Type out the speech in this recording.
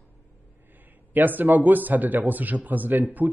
Erst im August hatte der russische Präsident Putin